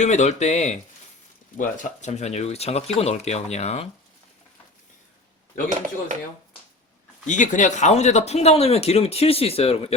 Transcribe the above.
기름에 넣을 때 뭐야, 잠시만요. 여기 장갑 끼고 넣을게요. 그냥 여기 좀 찍어주세요. 이게 그냥 가운데다 퐁당 넣으면 기름이 튈 수 있어요, 여러분.